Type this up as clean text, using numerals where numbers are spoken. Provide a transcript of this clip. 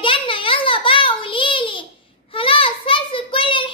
جنة يلا بقى قوليلي، خلاص خلصت كل.